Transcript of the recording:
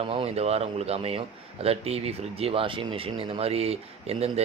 இந்த வாரம் உங்களுக்கு அமையும். அதாவது TV, fridge, washing machine இந்த மாதிரி எந்தெந்த.